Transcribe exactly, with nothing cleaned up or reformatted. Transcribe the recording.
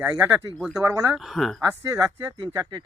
জায়গাটা ঠিক বলতে পারবো না। হ্যাঁ। আসছে যাচ্ছে তিন চারটে।